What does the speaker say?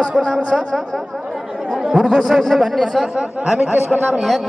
कसको नाम छ? उद्घोषकले भन्ने छ, हामी त्यसको नाम यहाँ।